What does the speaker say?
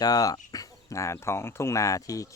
ก็ ท้องทุ่งนาที่